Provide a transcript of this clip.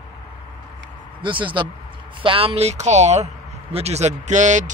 This is the family car, which is a good